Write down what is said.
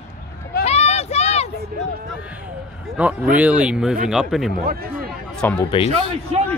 Not really moving up anymore, Fumblebees.